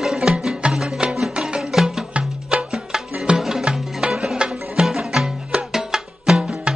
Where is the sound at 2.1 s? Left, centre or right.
Right.